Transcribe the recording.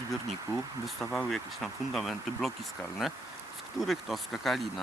Zbiorniku wystawały jakieś tam fundamenty, bloki skalne, z których to skakali na